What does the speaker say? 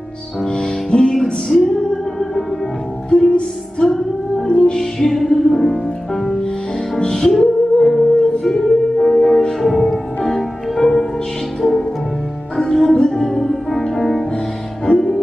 И где пристанище? Я вижу мачту корабля.